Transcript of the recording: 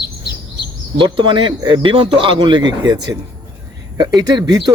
বর্তমানে বিমান তো আগুন লেগে গিয়েছে, এটার ভিতর।